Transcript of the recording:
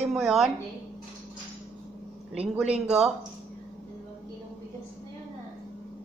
Mo yon? Linggo-linggo? 2 kilong bigas na yun ah.